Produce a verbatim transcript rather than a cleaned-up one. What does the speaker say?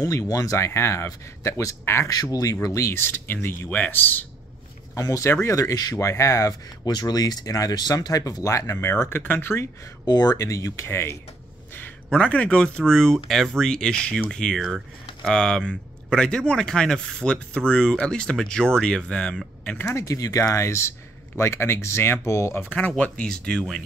Only ones I have that was actually released in the U S. Almost every other issue I have was released in either some type of Latin America country or in the U K. We're not gonna go through every issue here, um, but I did wanna kind of flip through at least a majority of them and kind of give you guys like an example of kind of what these do in.